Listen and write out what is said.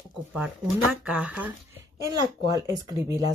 Ocupar una caja en la cual escribí las